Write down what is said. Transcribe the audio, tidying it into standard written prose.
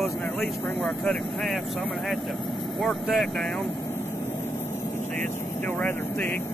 Was in that leaf spring where I cut it in half, so I'm going to have to work that down. You see, it's still rather thick.